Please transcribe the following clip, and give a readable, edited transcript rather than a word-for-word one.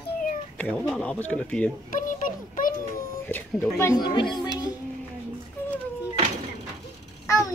Okay, hold on. Alba's gonna feed him. Bunny, bunny, bunny. Bunny, bunny, bunny. Bunny, bunny. Oh.